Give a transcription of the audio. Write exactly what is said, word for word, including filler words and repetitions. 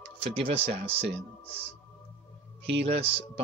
Forgive us our sins. Heal us.